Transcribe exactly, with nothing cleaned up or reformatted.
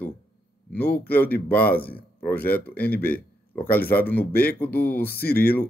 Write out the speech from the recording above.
Núcleo de Base, Projeto N B, localizado no Beco do Cirilo,